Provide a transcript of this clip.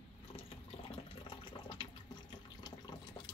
(no speech)